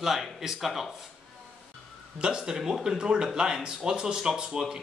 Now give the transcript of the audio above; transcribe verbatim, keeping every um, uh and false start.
Supply is cut off. Thus, the remote-controlled appliance also stops working.